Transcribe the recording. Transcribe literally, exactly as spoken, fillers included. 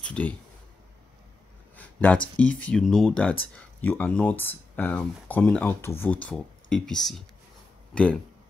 Today. That if you know that you are not um, coming out to vote for A P C, then.